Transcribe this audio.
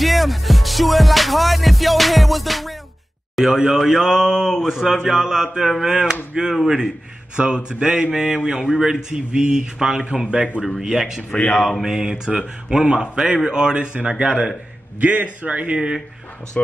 Gym, shooting like Harden if your head was the rim. Yo, yo, yo, what's up, y'all out there, man? What's good with it? So today, man, we on We Ready TV, finally coming back with a reaction for y'all, man, to one of my favorite artists, and I got a guest right here. What's up?